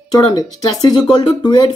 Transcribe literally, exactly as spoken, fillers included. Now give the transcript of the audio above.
చూడండి, stress is equal to two eight.